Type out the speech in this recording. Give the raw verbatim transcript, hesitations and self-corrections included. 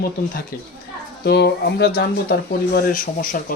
মতন থাকে। তো আমরা জানবো তার পরিবারের সমস্যার কথা।